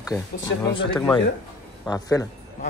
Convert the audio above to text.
Okay. بص شايف مش محتاج مية، معفنه.